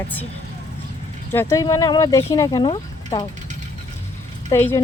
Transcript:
আছে, যতই মানে আমরা দেখি না কেন তাও। তো এই জন্য।